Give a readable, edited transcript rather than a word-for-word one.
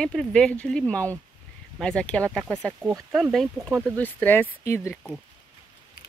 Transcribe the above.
Sempre verde limão, mas aqui ela tá com essa cor também por conta do estresse hídrico.